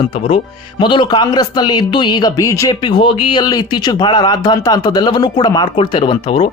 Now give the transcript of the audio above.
ಅಂತವರು ಮೊದಲು ಕಾಂಗ್ರೆಸ್ನಲ್ಲಿ ಇದ್ದು ಈಗ ಬಿಜೆಪಿಗೆ ಹೋಗಿ ಅಲ್ಲಿ ಇತ್ತೀಚೆಗೆ ಬಹಳ ರಾದ್ಧಾಂತ ಅಂತದೆಲ್ಲವನ್ನೂ ಕೂಡ ಮಾಡ್ಕೊಳ್ತಾ ಇರುವಂತವರು.